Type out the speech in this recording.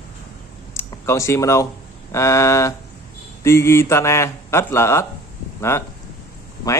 Con Shimano Digitana SLS đó, máy.